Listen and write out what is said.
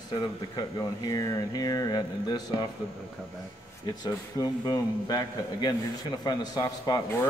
Instead of the cut going here and here and this off the cut back, it's a boom, boom, back cut. Again, you're just going to find the soft spot wherever.